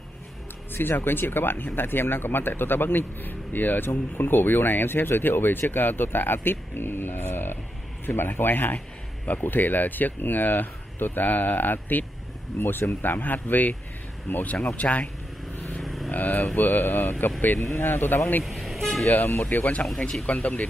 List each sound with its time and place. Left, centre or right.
0.7 s speech: left
8.7 s speech: left
15.8 s vehicle: centre
16.1 s speech: left
17.6 s speech: left
17.8 s speech: left
18.4 s toot: centre
19.0 s speech: left